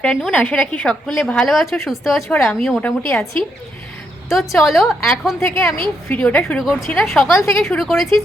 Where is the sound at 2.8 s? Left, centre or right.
Left.